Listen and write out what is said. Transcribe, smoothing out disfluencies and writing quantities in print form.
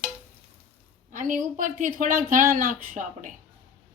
આની ઉપરથી થોડાક ધાણા નાખશું આપણે.